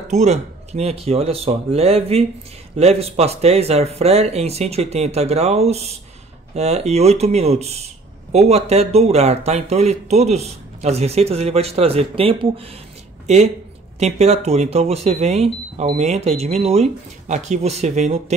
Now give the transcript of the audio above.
Temperatura, que nem aqui, olha só, leve os pastéis air fryer em 180 graus e 8 minutos, ou até dourar, tá? Então ele, todas as receitas ele vai te trazer tempo e temperatura. Então você vem, aumenta e diminui. Aqui você vem no tempo.